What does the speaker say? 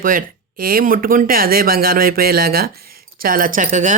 పోయాడు. ఏం ముట్టుకుంటే అదే బంగారం అయిపోయేలాగా చాలా చక్కగా.